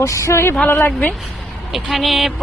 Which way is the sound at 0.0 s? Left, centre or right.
Left.